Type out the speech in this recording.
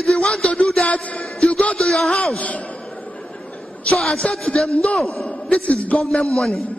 If you want to do that, you go to your house. So I said to them, no, this is government money.